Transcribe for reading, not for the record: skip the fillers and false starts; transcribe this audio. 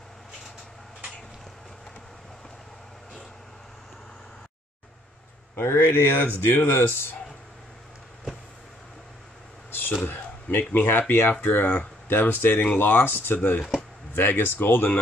Alrighty, let's do this. Should make me happy after a devastating loss to the Vegas Golden.